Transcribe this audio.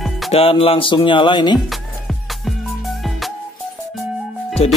Dan langsung nyala ini. Jadi